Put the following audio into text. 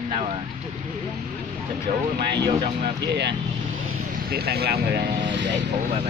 Đâu à? Xin rủ mang vô trong phía Tân Long rồi để phụ bà.